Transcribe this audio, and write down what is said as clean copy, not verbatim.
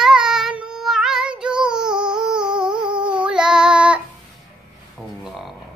عجولا. Allah.